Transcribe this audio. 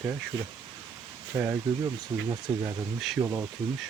Kaya şurada. Kaya görüyor musunuz? Nasıl yarılmış, yola oturmuş.